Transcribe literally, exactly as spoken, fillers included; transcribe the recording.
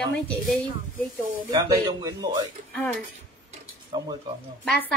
Cho mấy chị đi đi chùa đi Cam đây trong Nguyễn Muội. À. sáu mươi còn không? ba.